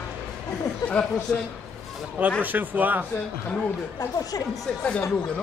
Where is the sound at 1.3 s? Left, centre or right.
Centre.